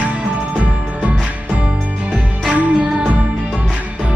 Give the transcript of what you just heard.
안녕.